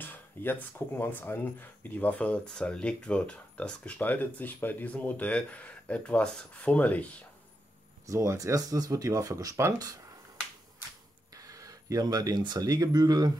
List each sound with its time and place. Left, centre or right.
0.0 s speech: left
8.1 s speech: right
11.3 s speech: right